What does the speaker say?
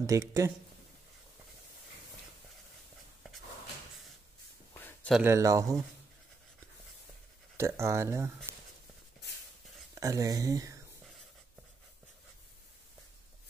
देख के सल्लल्लाहु तआला अलैहि।